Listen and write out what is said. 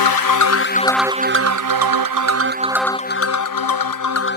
(no speech)